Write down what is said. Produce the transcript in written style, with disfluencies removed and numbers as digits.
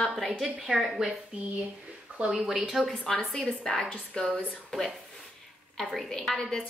But I did pair it with the Chloe Woody tote because honestly, this bag just goes with everything. I added this.